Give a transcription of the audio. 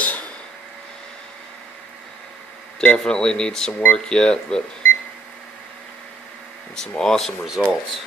Definitely needs some work yet, but some awesome results.